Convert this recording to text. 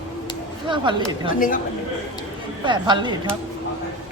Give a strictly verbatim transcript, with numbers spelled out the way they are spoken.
ห้าพัน lead ครับ อันหนึ่งครับ แปดพัน lead ครับ